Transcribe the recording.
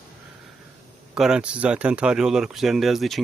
Garantisi zaten tarih olarak üzerinde yazdığı için.